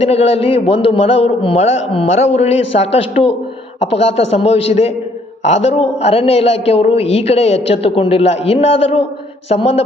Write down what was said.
ದಿನಗಳಲ್ಲಿ ಒಂದು ಮರ ಉರುಳಿ ಸಾಕಷ್ಟು ಅಪಘಾತ ಸಂಭವಿಸಿದೆ. ಆದರೂ ಅರಣ್ಯ ಇಲಾಖೆಯವರು ಈ ಕಡೆ ಎಚ್ಚೆತ್ತುಕೊಂಡಿಲ್ಲ. ಇನ್ನಾದರೂ ಸಂಬಂಧ.